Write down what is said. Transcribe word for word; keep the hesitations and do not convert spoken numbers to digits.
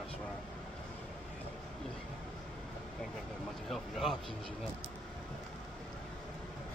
Restaurant. Yeah. Ain't got that much healthy options, you know.